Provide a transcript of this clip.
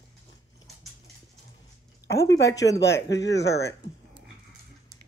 I hope he bites you in the butt because you deserve it.